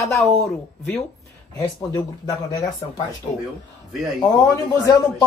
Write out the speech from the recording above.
Ouro, viu? Respondeu o grupo da congregação, pastor. Respondeu? Vê aí. Ônibus eu não